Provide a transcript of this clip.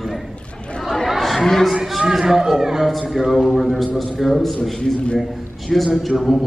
She's not old enough to go where they're supposed to go, so she's in there. She has a gerbil.